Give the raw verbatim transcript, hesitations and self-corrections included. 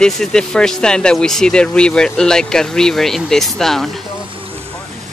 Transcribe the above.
This is the first time that we see the river like a river in this town.